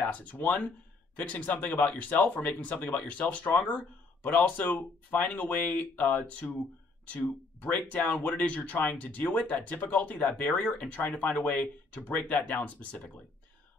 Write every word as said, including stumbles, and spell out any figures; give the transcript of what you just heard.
Facets. One, fixing something about yourself or making something about yourself stronger, but also finding a way uh, to, to break down what it is you're trying to deal with, that difficulty, that barrier, and trying to find a way to break that down specifically.